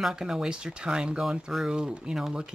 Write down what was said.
Not going to waste your time going through, you know, looking.